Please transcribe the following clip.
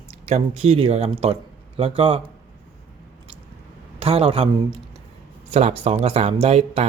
กำขี้ดีกว่ากำตด แล้วก็ ถ้าเราทำ สลับ 2 กับ 3 ได้ตาม